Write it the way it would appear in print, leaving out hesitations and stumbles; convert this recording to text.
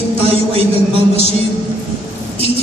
Tayo ay nagmamasid.